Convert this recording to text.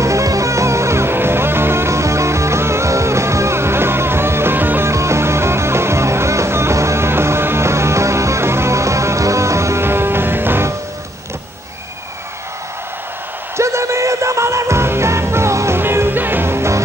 Just let me hear some of that rock and roll music.